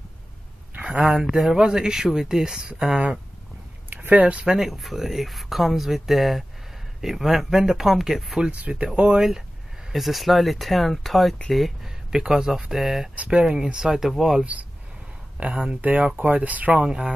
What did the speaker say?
And there was an issue with this. First, when it comes with the when the pump gets full with the oil, it's slightly turned tightly because of the spring inside the valves, and they are quite strong.